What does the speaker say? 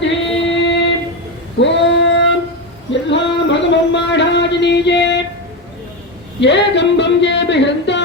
ஓம் எல்லாம் பகவம் மாடாஜினியே ஏகம்பம் ஏ.